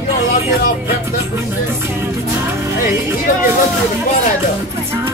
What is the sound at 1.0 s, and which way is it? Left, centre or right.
Music, centre.